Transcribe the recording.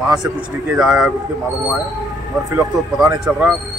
वहाँ से कुछ लीकेज आया है बोल के मालूम हुआ है, मगर फिलहाल तो पता नहीं चल रहा।